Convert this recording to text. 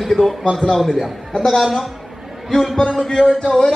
എനിക്ക് മനസ്സിലാവുന്നില്ല. എന്താ കാരണം? ഈ ഉൽപ്പന്നങ്ങൾ ഉപയോഗിച്ച.